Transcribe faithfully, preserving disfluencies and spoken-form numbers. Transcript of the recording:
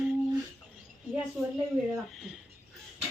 गॅसवर लय वेळ लागतो.